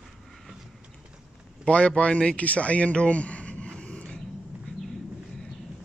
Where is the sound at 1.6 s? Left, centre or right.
Left.